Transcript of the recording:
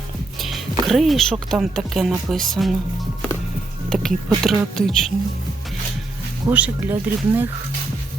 Кришок там таке написано. Такий патріотичний. Кошик для дрібних.